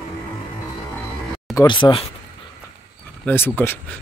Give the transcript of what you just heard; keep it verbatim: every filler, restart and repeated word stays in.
Cooker छ, rice cooker.